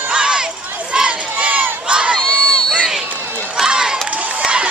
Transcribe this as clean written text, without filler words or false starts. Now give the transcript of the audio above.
5, 7, 1, 3, 5, 7.